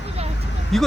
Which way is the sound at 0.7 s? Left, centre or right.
Centre.